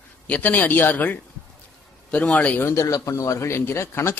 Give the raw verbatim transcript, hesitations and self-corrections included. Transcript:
எத்தனை அடியார்கள் பெருமாளை எழுந்தருள பண்ணுவார்கள் என்கிற கணக்கு.